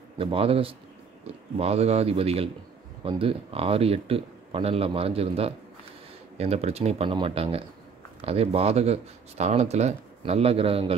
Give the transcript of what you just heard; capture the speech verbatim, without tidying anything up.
இந்த பாதக பாதகாதிபதிகள் வந்து ஆறு எட்டு பன்னெண்டில் மறைஞ்சிருந்தால் எந்த பிரச்சனையும் பண்ண மாட்டாங்க. அதே பாதக ஸ்தானத்தில் நல்ல கிரகங்கள்.